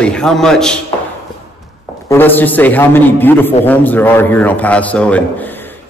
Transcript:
How much, or let's just say how many beautiful homes there are here in El Paso. And